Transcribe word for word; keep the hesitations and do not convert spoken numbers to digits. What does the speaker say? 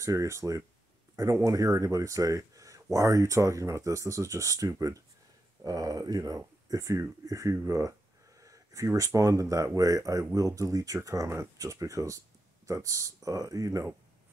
Seriously, I don't want to hear anybody say, why are you talking about this? This is just stupid. Uh, you know, if you, if you, uh, if you respond in that way, I will delete your comment just because that's, uh, you know,